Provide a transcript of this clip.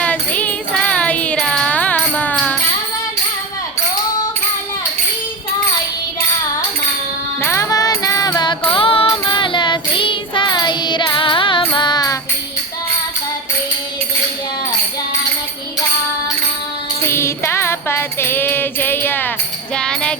Shri Sai Rama. Nava Nava Komala Shri Sai Rama. Nava Nava Komala Shri Sai Rama. సీతాపతే Jaya Janaki Rama. సీతాపతే Jaya Janaki.